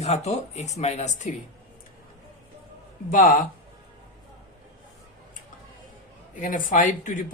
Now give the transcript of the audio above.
ঘাত x minus three, বা এখানে 5 to the.